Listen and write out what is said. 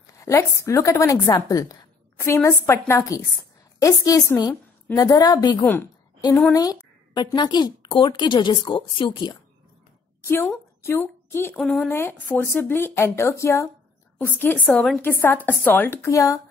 Let's look at one example, famous Patna case. इस case में नदरा बेगम, इन्होंने पटना की कोर्ट के जजेस को स्यू किया। क्यों? क्योंकि उन्होंने फोर्सिबली एंटर किया, उसके सर्वेंट के साथ असॉल्ट किया।